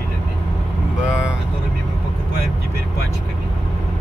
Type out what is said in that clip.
Да. Которыми мы покупаем теперь пачками.